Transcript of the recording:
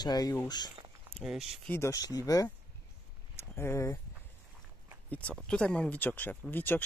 Już świdośliwy. I co? Tutaj mamy wiciokrzew.